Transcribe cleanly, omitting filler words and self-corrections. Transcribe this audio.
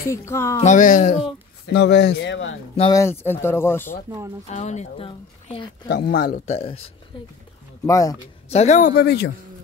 No ves el torogoz. No, no sé. ¿A dónde está? Tan mal ustedes. Vaya, salgamos pues, bicho.